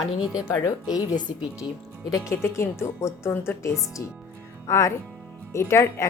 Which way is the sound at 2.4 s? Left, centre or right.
Left.